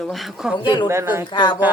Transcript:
ของยายหลุดกึ่งคาบ่